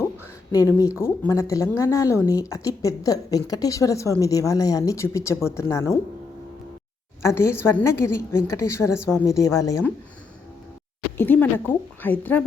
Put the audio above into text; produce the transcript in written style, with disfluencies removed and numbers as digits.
నేను మీకు మన తెలంగాణలోని అతి పెద్ద వెంకటేశ్వర స్వామి దేవాలయాన్ని చూపించబోతున్నాను. అదే స్వర్ణగిరి వెంకటేశ్వర స్వామి దేవాలయం. ఇది మనకు హైదరాబాద్.